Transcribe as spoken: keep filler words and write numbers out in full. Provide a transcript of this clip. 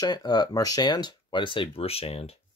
Uh, Marchand. Why did I say Bruchand?